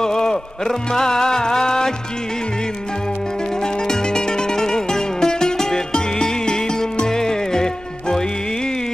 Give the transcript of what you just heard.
Κορμάκι μου δεν δίνουνε βοήθεια.